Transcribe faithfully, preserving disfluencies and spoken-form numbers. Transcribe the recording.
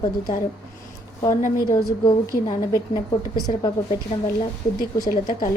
పొందుతారు. పౌర్ణమి రోజు గోవుకి నానబెట్టిన పొట్టు పెసరపప్పు పెట్టడం వల్ల బుద్ధి కుశలత కలుగుతుంది.